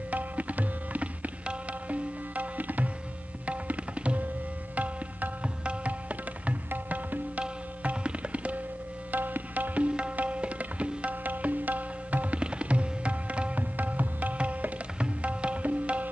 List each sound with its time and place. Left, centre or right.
0.1 s tabla: right
4.7 s music: right
6.7 s tabla: right
9.1 s tabla: right